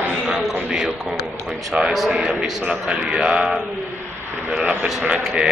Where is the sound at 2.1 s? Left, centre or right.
Centre.